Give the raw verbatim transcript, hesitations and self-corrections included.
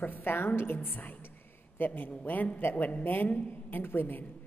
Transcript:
Profound insight that men when, that when men and women